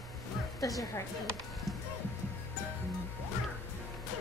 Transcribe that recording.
Does your heart beat?